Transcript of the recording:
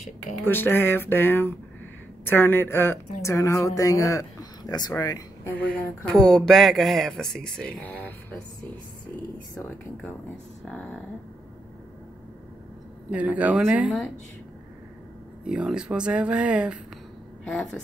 Push the half down. Turn it up. Turn the whole thing up. That's right. And we're gonna come pull back a half a cc. Half a cc so it can go inside. Did it go in there? Too much? You only supposed to have a half. Half a